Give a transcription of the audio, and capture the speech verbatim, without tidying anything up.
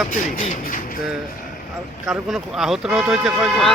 যাত্রী। জি জি। তো আর কারো কোনো আহত টাহত হয়েছে কয়েকজন?